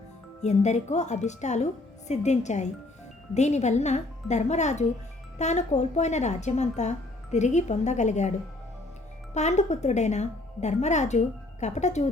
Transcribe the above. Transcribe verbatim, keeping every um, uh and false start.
ఎందరికో అభిష్టాలు సిద్ధించాయి. దీనివలన ధర్మరాజు తాను కోల్పోయిన రాజ్యమంతా తిరిగి పొందగలిగాడు. పాండుపుత్రుడైన ధర్మరాజు కపట.